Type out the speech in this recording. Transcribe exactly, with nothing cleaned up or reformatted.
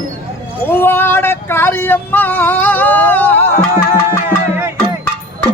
பூவாட காரியம்மா.